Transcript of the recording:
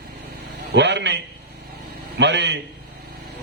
వారిని మరి.